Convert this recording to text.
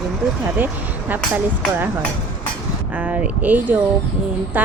কিন্তু ছাদে half polish করা হয়। আর এই যে।